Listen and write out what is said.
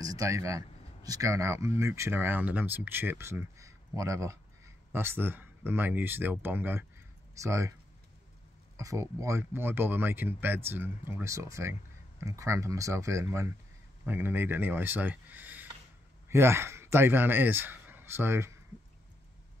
It's a day van, just going out mooching around and having some chips and whatever. That's the main use of the old bongo. So I thought, why bother making beds and all this sort of thing and cramping myself in when I'm going to need it anyway. So yeah, day van it is. So.